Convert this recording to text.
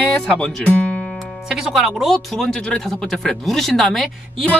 4번 줄, 새끼손가락으로 두 번째 줄에 다섯 번째 프렛 누르신 다음에 2번,